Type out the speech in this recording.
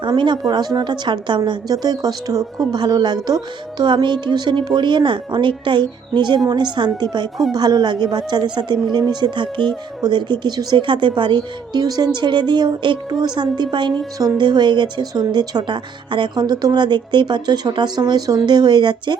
আমি না পড়াশোনাটা ছাড়তাম না, যতই কষ্ট হোক, খুব ভালো লাগতো। তো আমি এই টিউশনি পড়িয়ে না অনেকটাই নিজের মনে শান্তি পাই, খুব ভালো লাগে। বাচ্চাদের সাথে মিলেমিশে থাকি, ওদেরকে কিছু শেখাতে পারি। টিউশন ছেড়ে দিয়েও একটুও শান্তি পাইনি। সন্ধে হয়ে গেছে, সন্ধে 6টা, আর এখন তো তোমরা দেখতেই পাচ্ছ 6টার সময় সন্ধে হয়ে যাচ্ছে।